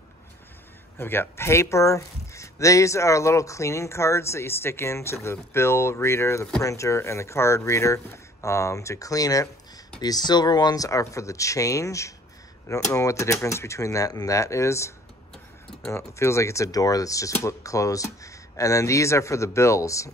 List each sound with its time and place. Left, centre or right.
0.9 s speech: left
10.0 s speech: left
15.9 s speech: left